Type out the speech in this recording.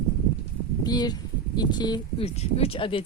1, 2, 3. 3 adet.